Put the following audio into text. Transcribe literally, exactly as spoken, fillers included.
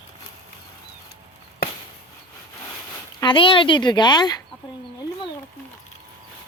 அதையும் வெட்டிட்டு இருக்க? அப்புறம் இங்கே நெல் மலை கிடக்குங்க.